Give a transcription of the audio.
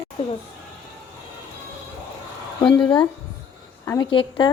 বন্ধুরা, আমি কেকটা।